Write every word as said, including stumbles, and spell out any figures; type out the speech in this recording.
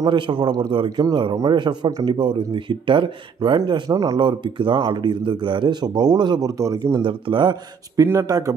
Romario ஷெஃபர்டை பொறுத்த வரைக்கும் Romario shepherd கண்டிப்பாக ஒரு ஹிட்டர். டுவைன் ஜான்சனும் நல்ல ஒரு பிக்கு தான், ஆல்ரெடி இருந்திருக்கிறாரு. ஸோ பவுலர்ஸை பொறுத்த வரைக்கும் இந்த இடத்துல ஸ்பின் அட்டாக்.